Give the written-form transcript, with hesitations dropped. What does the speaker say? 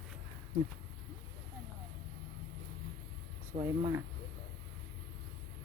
สวยมาก